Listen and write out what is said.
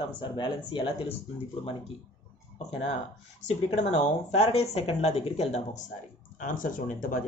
Sir? Valency ఎలా తెలుస్తుంది ఇప్పుడు మనకి? ఓకేనా? సో ఇప్పుడు ఇక్కడ మనం Faraday second law దగ్గరికి వెళ్దాం ఒకసారి. ఆన్సర్ చూడండి ఎంత బాగా.